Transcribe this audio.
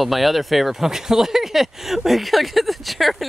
My other favorite pumpkin, look at the German